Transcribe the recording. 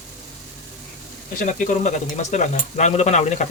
असे नक्की करून बघा तुम्ही, मस्त लागणार, लहान मुलं पण आवडीने खातील.